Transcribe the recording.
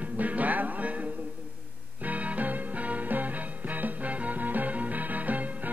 We're laughing.